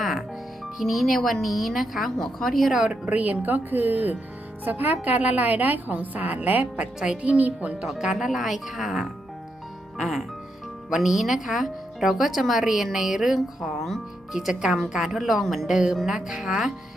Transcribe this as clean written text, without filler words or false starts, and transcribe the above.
ทีนี้ในวันนี้นะคะ หัวข้อที่เราเรียนก็คือ สภาพการละลายได้ของสารและปัจจัยที่มีผลต่อการละลายค่ะ วันนี้นะคะเราก็จะมาเรียนในเรื่องของกิจกรรมการทดลองเหมือนเดิมนะคะ